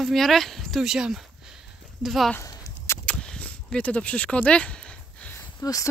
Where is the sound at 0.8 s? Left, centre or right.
Centre.